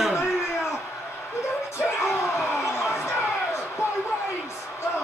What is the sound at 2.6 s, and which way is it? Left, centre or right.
Crowd, left.